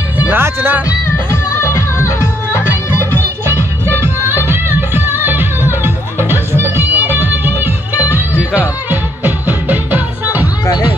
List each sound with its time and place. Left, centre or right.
0.2 s speech: right
1.0 s music: left
3.8 s music: right